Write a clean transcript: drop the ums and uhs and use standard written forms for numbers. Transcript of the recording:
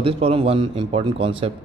For this problem, one important concept